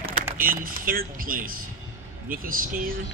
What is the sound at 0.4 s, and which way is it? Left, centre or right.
Speech, right.